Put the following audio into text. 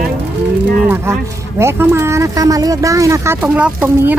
นี่นะคะ แวะเข้ามานะคะมาเลือกได้นะคะ ตรงล็อกตรงนี้